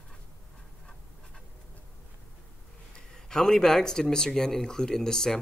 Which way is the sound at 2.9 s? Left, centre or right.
Centre.